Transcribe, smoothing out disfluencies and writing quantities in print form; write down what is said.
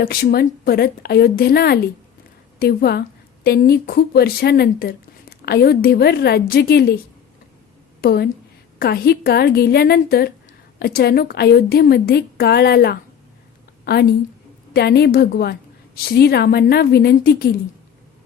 लक्ष्मण परत अयोध्येला आले तेव्हा त्यांनी खूप वर्षानंतर अयोध्येवर राज्य केले. पण काही काळ गेल्यानंतर अचानक अयोध्येमध्ये काळ आला आणि त्याने भगवान श्रीरामांना विनंती केली.